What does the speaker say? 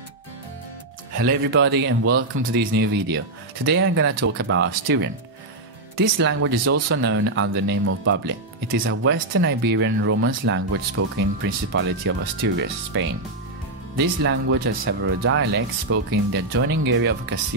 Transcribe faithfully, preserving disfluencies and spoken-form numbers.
Hello everybody and welcome to this new video. Today I'm gonna talk about Asturian. This language is also known under the name of Bable. It is a Western Iberian Romance language spoken in Principality of Asturias, Spain. This language has several dialects spoken in the adjoining area of Castilla.